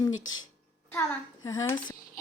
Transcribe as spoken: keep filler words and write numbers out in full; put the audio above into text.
Simlik. Tamam. Hı hı.